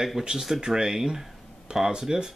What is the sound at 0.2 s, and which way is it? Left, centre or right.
Speech, centre.